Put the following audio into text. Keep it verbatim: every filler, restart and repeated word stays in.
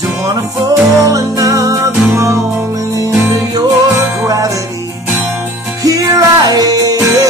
Don't wanna fall another moment into your gravity. Here I am.